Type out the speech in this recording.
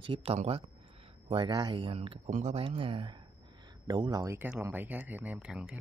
Ship toàn quốc. Ngoài ra thì mình cũng có bán đủ loại các lồng bẫy khác, thì anh em cần cái.